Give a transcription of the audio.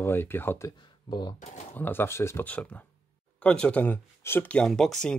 Piechoty, bo ona zawsze jest potrzebna. Kończę ten szybki unboxing.